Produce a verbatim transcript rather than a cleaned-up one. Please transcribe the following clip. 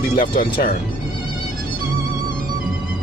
Be left unturned.